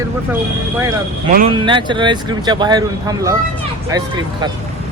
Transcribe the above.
बसावं म्हणून बाहेर आलो. म्हणून नॅचरल आईस्क्रीमच्या बाहेरून थांबला आईस्क्रीम खात.